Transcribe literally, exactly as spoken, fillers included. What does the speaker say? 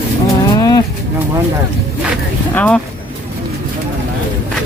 อืม ยังบ่ทันได้ เอา